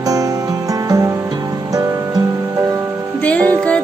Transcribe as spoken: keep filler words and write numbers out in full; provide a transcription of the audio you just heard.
दिल का।